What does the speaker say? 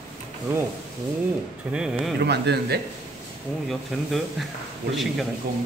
오, 되네. 이러면 안 되는데? 오, 야, 되는데? 원래 신기하네. 이건.